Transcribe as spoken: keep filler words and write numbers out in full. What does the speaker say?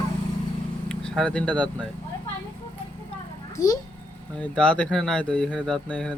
সাড়ে তিনটা দাঁত নাই। কি? এই দাঁত এখানে নাই তো, এখানে দাঁত নাই, এখানে।